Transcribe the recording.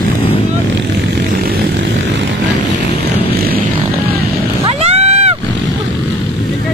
Hala!